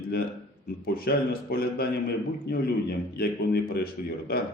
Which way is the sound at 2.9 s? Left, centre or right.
Left.